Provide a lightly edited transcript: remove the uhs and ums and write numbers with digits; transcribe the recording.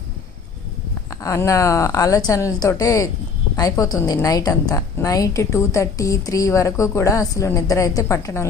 అన్న ఆలోచనలతోటే అయిపోతుంది నైట్ అంతా. నైట్ 2:30, 3 వరకు కూడా అసలు నిద్ర అయితే పట్టడం.